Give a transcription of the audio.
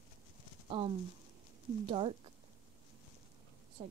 Dark. It's like